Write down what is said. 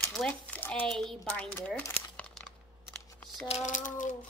with a binder. So